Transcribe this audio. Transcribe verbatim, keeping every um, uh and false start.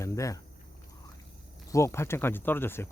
구억 팔천까지 떨어졌어요.